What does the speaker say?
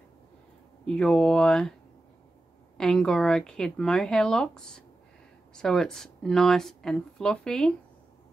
Your Angora Kid mohair locks, so it's nice and fluffy.